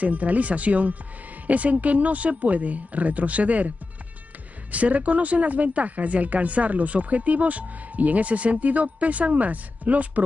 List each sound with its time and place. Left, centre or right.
0.0 s speech: right